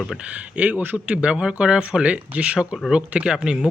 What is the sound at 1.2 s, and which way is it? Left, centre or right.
Speech, centre.